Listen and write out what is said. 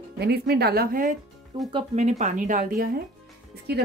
मैंने इसमें डाला है 2 कप मैंने पानी डाल दिया है। इसकी।